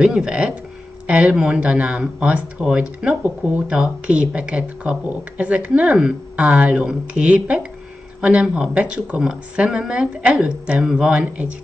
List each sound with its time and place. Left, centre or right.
0.0 s a woman's voice: centre
9.2 s a woman's voice: centre